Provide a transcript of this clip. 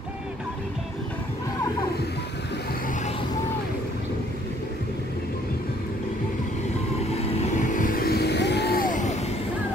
(no speech)